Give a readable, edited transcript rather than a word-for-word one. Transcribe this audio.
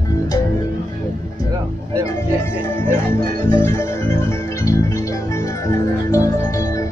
Ayo, ayo, sini, sini, ayo.